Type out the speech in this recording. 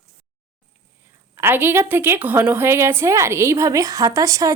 আগেকার থেকে ঘন হয়ে গেছে। আর এইভাবে হাতার সাহায্যে।